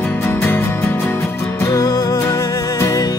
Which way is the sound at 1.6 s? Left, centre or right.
Left.